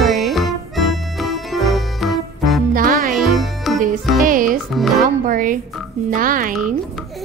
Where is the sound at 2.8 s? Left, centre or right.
Right.